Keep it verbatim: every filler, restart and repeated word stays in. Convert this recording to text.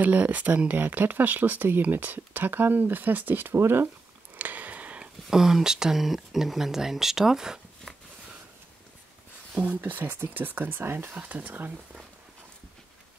Ist dann der Klettverschluss, der hier mit Tackern befestigt wurde. Und dann nimmt man seinen Stoff und befestigt es ganz einfach da dran.